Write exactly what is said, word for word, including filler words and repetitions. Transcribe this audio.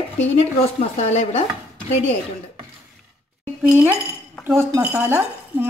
Peanut roast masala ഇവിടെ ready ആയിട്ടുണ്ട്. Peanut roast masala നിങ്ങൾ